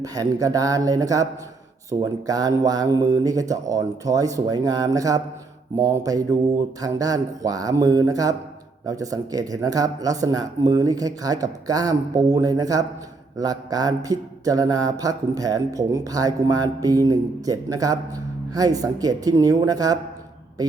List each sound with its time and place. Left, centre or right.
0.0 s mantra: centre